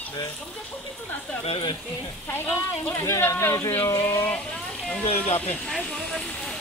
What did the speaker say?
네. 영재 커피도 났어요. 네. 잘 가, 영재. 네, 안녕히 계세요. 영재 여기 앞에. 잘 걸어가시고.